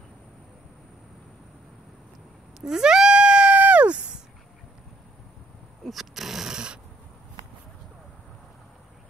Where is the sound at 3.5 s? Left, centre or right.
Right.